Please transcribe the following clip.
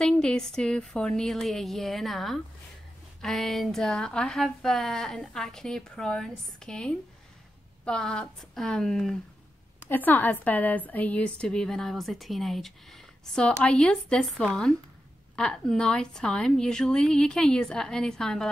Using these two for nearly a year now, and I have an acne prone skin, but it's not as bad as it used to be when I was a teenage. So I use this one at night time. Usually you can use at any time, but